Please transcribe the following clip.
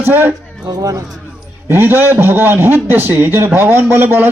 আছে? ভগবান আছে। হৃদয়ে ভগবান, হৃদ দেশে। এই জন্য ভগবান বলে বলা।